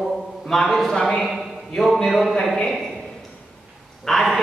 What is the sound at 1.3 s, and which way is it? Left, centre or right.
Speech, centre.